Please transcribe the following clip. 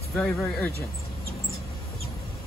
It's very, very urgent.